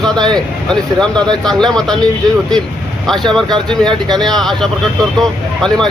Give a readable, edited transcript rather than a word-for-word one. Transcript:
आहे आणि श्रीरामदादा चांगल्या मतांनी विजयी होतील, अशा प्रकारची मी या ठिकाणी आशा प्रकट करतो आणि माझी.